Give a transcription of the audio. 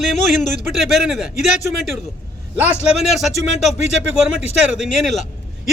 ಹಿಂದೂ, ಇದು ಬಿಟ್ಟರೆ ಬೇರೆನಿದೆ? ಇದೇ ಅಚೀವ್ಮೆಂಟ್ ಇರೋದು. Last 11 years achievement of BJP government ಇಷ್ಟೇ ಇರೋದು, ಇನ್ನೇನಿಲ್ಲ.